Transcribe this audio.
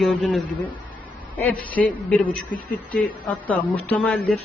Gördüğünüz gibi hepsi 1.5 üst bitti. Hatta muhtemeldir.